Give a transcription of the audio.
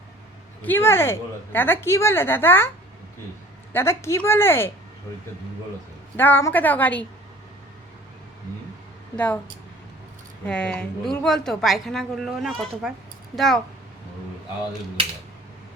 কি বলে দাদা? কি বলে দাদা? দাদা কি বলে? শরীরটা দুর্বল আছে। দাও আমাকে, দাও গাড়ি। হুম। দাও। হ্যাঁ, দুর্বল তো, পায়খানা করলো না কতবার। দাও। আওয়াজে বোঝা যায়।